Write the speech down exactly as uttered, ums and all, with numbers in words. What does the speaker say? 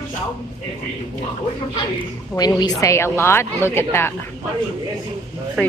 When we say a lot, look at that. Fruit.